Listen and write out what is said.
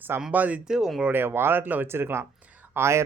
சம்பாதித்து உங்களுடைய வாலெட்டில் வச்சுருக்கலாம். 1000.